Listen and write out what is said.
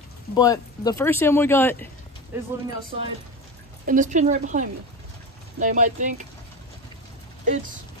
But the first animal we got is living outside in this pen right behind me. Now you might think it's